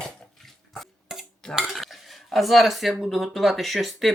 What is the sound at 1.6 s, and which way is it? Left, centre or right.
Speech, centre.